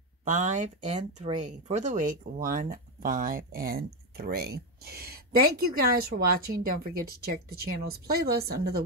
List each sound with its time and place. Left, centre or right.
0.2 s speech: right